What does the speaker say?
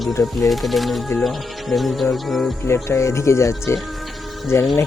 দুটো প্লেয়ারকে ড্যামেজ দিল। ড্যামেজ দেওয়ার পর প্লেয়ারটা এদিকে যাচ্ছে, জানি না।